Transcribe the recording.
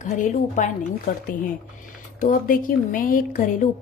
घरेलू उपाय नहीं करते हैं। तो अब देखिए, मैं एक घरेलू